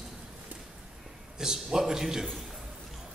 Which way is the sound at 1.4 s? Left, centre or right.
Centre.